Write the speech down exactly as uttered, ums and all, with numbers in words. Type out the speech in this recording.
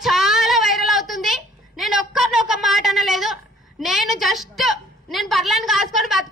చాలా వైరల్ అవుతుంది. నేను ఒక్కరిని ఒక మాట అనలేదు. నేను జస్ట్ నేను బర్లను కాసుకొని బతుకు.